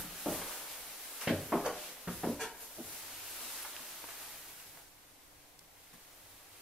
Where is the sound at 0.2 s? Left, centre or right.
Centre.